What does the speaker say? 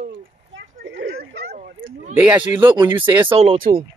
They actually look when you say a solo too.